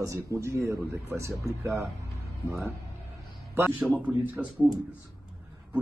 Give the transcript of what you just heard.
Fazer com o dinheiro, onde é que vai se aplicar, não é? Se chama políticas públicas.